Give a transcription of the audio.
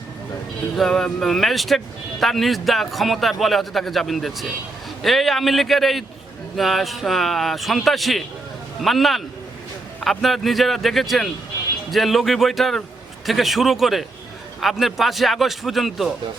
Magistrate তার নিজ ক্ষমতার বলে হয়তো তাকে জামিন দিচ্ছে। এই আওয়ামী লীগের এই সন্ত্রাসী মান্নান, আপনারা নিজেরা দেখেছেন যে লগি বৈঠার থেকে শুরু করে আপনার 5ই আগস্ট পর্যন্ত।